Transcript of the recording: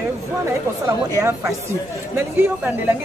Voix na ye kosala yango eya facile. Nalingi yo bandela.